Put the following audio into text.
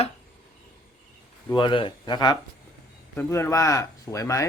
ดูเลยนะครับ เพื่อนๆว่าสวยไหม